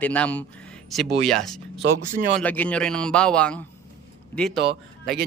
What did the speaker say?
Ng sibuyas. So gusto nyo, lagyan nyo rin ng bawang dito, lagyan.